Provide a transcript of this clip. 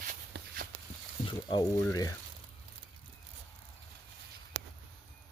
જો આવું રે.